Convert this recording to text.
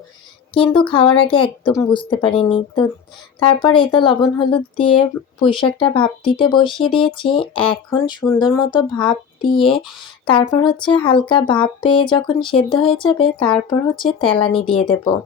কিন্তু খাওয়ার আগে একদম বুঝতে পারিনি। তো তারপর এই তো লবণ হলুদ দিয়ে পুঁইশাকটা ভাপ দিতে বসিয়ে দিয়েছি। এখন সুন্দর মতো ভাপ দিয়ে তারপর হচ্ছে হালকা ভাপ পেয়ে যখন সেদ্ধ হয়ে যাবে তারপর হচ্ছে তেলানি দিয়ে দেব।